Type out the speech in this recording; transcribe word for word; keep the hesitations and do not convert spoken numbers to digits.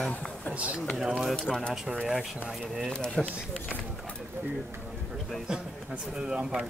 It's, you know, it's my natural reaction when I get hit. I just, you know, first base. That's the umpire.